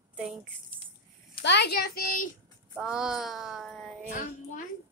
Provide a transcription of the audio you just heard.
Thanks. Bye, Jeffy. Bye. One.